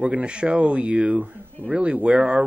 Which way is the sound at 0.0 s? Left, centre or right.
Right.